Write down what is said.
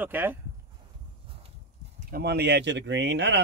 Okay. I'm on the edge of the green. Not